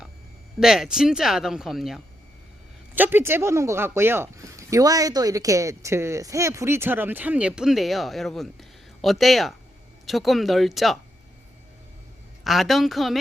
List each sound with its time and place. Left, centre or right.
0.6 s speech: centre
12.5 s speech: centre